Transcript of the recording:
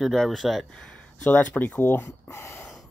Screwdriver set. So that's pretty cool.